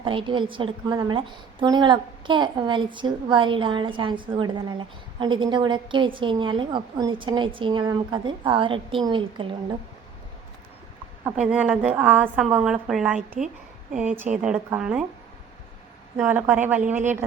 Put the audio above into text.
Separate വലിച്ചെടുക്കുമ്പോൾ നമ്മളെ തുണികളൊക്കെ വലിച്ച് വാരിയിടാനുള്ള ചാൻസ് കൂടുതലല്ലേ. അതുകൊണ്ട് ഇതിന്റെ കൂടെയൊക്കെ വെച്ച് കഴിഞ്ഞാൽ, ഒന്നിച്ചു തന്നെ വെച്ച് കഴിഞ്ഞാൽ നമുക്കത് ആ ഒരൊറ്റ ഇങ്ങ് വലിക്കലുണ്ട്. അപ്പോൾ ഇത് ഞാനത് ആ സംഭവങ്ങൾ ഫുള്ളായിട്ട് ചെയ്തെടുക്കുകയാണ്. ഇതുപോലെ കുറേ വലിയ വലിയ.